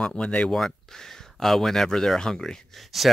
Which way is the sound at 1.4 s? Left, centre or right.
Centre.